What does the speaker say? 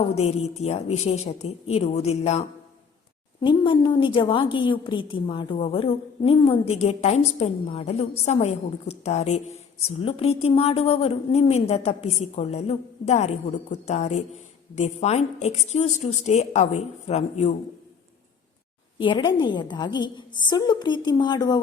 ಯಾವುದೇ ರೀತಿಯ ವಿಶೇಷತೆ ಇರುವುದಿಲ್ಲ. ನಿಮ್ಮನ್ನು ನಿಜವಾಗಿಯೂ ಪ್ರೀತಿ ಮಾಡುವವರು ನಿಮ್ಮೊಂದಿಗೆ ಟೈಮ್ ಸ್ಪೆಂಡ್ ಮಾಡಲು ಸಮಯ ಹುಡುಕುತ್ತಾರೆ. ಸುಳ್ಳು ಪ್ರೀತಿ ಮಾಡುವವರು ನಿಮ್ಮಿಂದ ತಪ್ಪಿಸಿಕೊಳ್ಳಲು ದಾರಿ ಹುಡುಕುತ್ತಾರೆ. They find excuse to stay away from you. ಎರಡನೆಯದಾಗಿ, ಸುಳ್ಳು ಪ್ರೀತಿ ಮಾಡುವವರು.